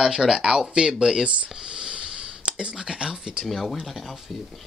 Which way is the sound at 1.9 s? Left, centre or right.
Right.